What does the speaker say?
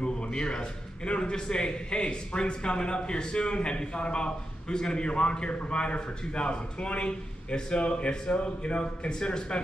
Removal near us. And it'll just say, hey, spring's coming up here soon. Have you thought about who's going to be your lawn care provider for 2020? If so, you know, consider Spencer.